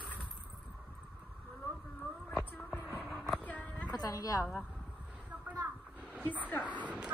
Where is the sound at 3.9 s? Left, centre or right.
Left.